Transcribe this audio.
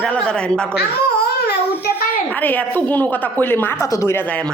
আলাদা রাখেন, বার করেন। আম্মু, উঠতে পারে না। আরে এত গুণ কথা কইলে মাথা তো ধইরা যায় আমার।